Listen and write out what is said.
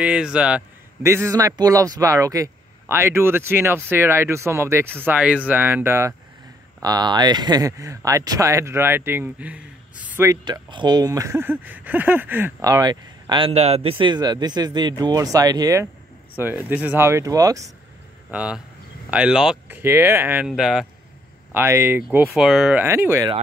Is this is my pull-ups bar, okay? I do the chin-ups here, I do some of the exercise, and I tried writing sweet home. All right, and this is the door side here. So this is how it works. I lock here and I go for anywhere.